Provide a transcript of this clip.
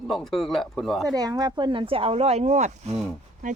ต้องถึกแล้วเพิ่นว่า แสดงว่าเพิ่นนั้นจะเอา100 งวด อืม ให้